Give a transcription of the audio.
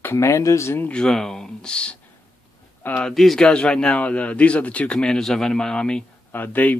Commanders and Drones. These guys right now, these are the two commanders I run in my army. They